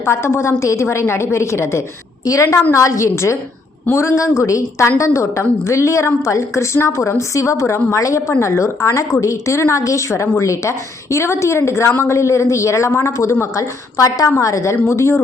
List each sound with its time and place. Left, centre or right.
0.0 s a woman's voice: left
14.0 s a woman's voice: left
14.3 s a woman's voice: left